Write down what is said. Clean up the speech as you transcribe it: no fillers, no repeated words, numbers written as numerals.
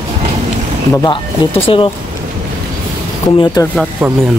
Baba. Dito sir, oh. Commuter platform yan.